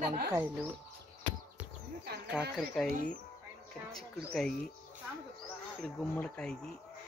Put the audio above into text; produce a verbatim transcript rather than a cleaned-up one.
వంకాయలు, కాకరకాయ, ఇక్కడ చిక్కుడుకాయ, ఇక్కడ గుమ్మడికాయ.